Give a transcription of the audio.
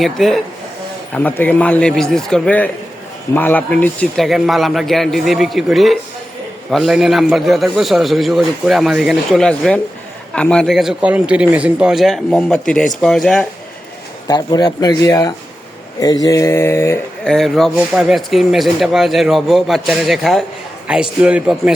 এতে আমার থেকে মাল নিয়ে বিজনেস করবে। মাল আপনি নিশ্চিত থাকেন, মাল আমরা গ্যারান্টি দিয়ে বিক্রি করি। অনলাইনে নাম্বার দেওয়া থাকবে, সরাসরি যোগাযোগ করে আমাদের এখানে চলে আসবেন। আমাদের কাছে কলম তৈরি মেশিন পাওয়া যায়, মোমবাতি রাইস পাওয়া যায়। তারপরে আপনার গিয়া এই যে রবো pipe ice cream মেশিনটা পাওয়া যায়, রবো বাচ্চারা যে খায়, আইস ললিপপ।